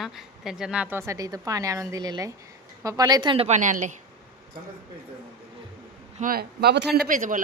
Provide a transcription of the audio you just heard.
त्यांच्या नातवासाठी इथं पाणी आणून दिलेलं आहे. पप्पालाही थंड पाणी आणलंय. होय बाबू, थंड प्यायचं बोला.